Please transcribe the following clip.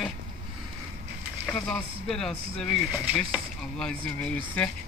Kazasız belasız eve götüreceğiz. Allah izin verirse.